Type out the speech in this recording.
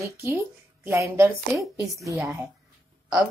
की ग्राइंडर से पीस लिया है। अब।